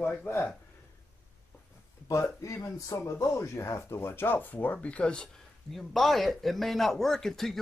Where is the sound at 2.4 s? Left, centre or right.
Left; by 5.3 s centre.